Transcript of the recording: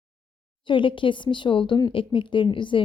Şöyle kesmiş olduğum ekmeklerin üzerine.